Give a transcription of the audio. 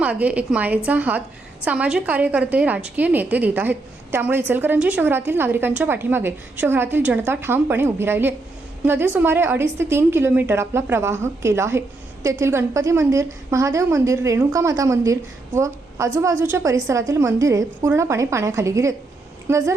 मागे एक मायेचा हात सामाजिक कार्यकर्ते, राजकीय नेते देत आहेत. त्यामुळे इचलकरंजी शहरातील नागरिकांच्या पाठीमागे शहरातील जनता ठामपणे उभी राहिली आहे. नदी सुमारे 2.5 ते 3 किलोमीटर आपला प्रवाह केला आहे. तेथील गणपती मंदिर, महादेव मंदिर, रेणुका माता मंदिर व आजूबाजूच्या परिसरातील मंदिरे पूर्णपणे पाण्याखाली गेलीत. नजर.